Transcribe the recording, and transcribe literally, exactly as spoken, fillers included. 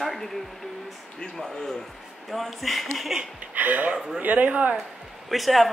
Shark to do them dudes. These my uh. You know what I'm saying? They hard for real? Yeah, they hard. We should have.